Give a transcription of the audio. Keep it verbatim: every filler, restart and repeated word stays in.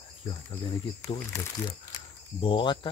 Aqui, ó, tá vendo aqui? Todos aqui, ó. Bota.